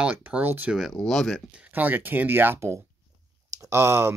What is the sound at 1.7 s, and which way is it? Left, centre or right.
Speech, right.